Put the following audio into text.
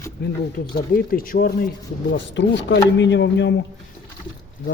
Він був тут забитий, чорний, тут була стружка алюмінієва в ньому.